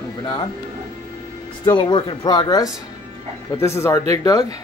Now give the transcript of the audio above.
Moving on. Still a work in progress, but this is our Dig Dug.